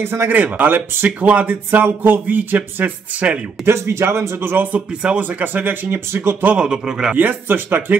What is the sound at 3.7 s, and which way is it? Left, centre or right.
Speech, right.